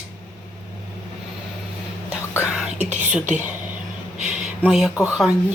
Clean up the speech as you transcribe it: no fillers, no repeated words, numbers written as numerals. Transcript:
Так, іди сюди, моє кохання.